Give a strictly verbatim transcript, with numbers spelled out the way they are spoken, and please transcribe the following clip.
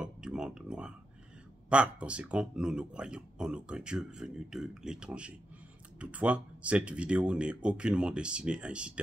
Du monde noir. Par conséquent, nous ne croyons en aucun Dieu venu de l'étranger. Toutefois, cette vidéo n'est aucunement destinée à inciter.